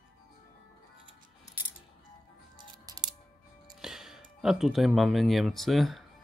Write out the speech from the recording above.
A tutaj mamy Niemcy.